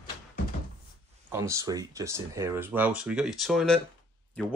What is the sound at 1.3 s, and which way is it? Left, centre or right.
Speech, centre.